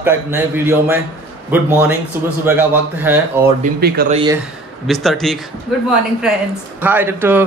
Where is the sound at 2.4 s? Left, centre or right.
Centre.